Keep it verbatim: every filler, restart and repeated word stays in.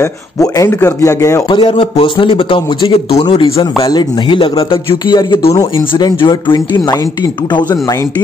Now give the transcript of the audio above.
वो एंड कर दिया गया है। पर यार मैं पर्सनली बताऊं, मुझे ये दोनों रीजन वैलिड नहीं लग रहा था, क्योंकि यार ये दोनों इंसिडेंट जो है twenty nineteen, two thousand nineteen.